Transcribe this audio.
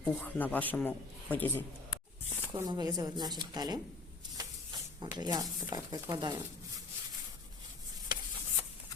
Пух на вашому одязі. Коли ми вирізали наші деталі, отже, я тепер прикладаю.